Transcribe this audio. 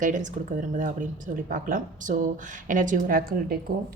Guidance கொடுக்க விரும்புதா அப்படின்னு சொல்லி பார்க்கலாம். So energy Oracle டெக்கும்.